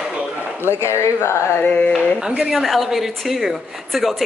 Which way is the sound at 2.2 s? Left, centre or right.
Centre.